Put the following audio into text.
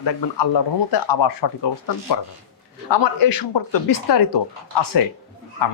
দেখবেন আল্লাহর রহমতে আবার সঠিক অবস্থান করা যাবে। আমার এই সম্পর্কিত বিস্তারিত আছে।